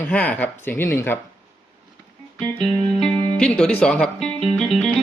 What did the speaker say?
5ครับ เสียงที่ 1ครับ พิณตัวที่ 2ครับ